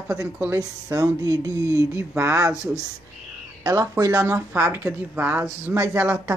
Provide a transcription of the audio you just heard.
Fazendo coleção de vasos. Ela foi lá numa fábrica de vasos, mas ela tá